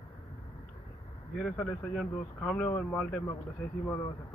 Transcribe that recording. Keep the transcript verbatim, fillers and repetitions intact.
जेरे साडे सज्जन दोस्त खावणे होवन माल्टे, मैं को दसेसी, मैं।